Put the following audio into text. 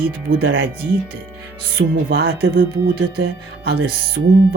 Буде радіти, сумувати ви будете, але сум.